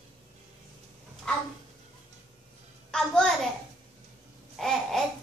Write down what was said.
Agora.